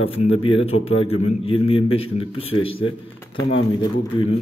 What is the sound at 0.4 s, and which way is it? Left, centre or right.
Speech, left.